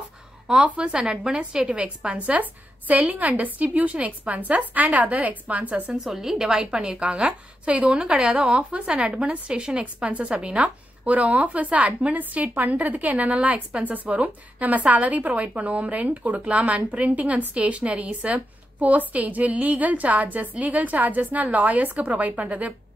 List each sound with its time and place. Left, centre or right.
0.7 s a woman's voice: right
5.9 s a woman's voice: centre; by 22.8 s right